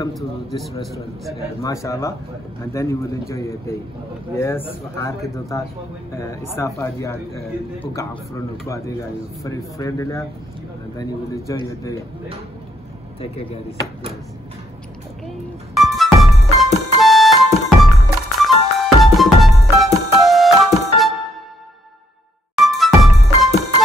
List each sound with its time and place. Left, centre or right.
1.6 s speech: centre
13.2 s speech: centre
15.2 s music: centre
22.6 s music: centre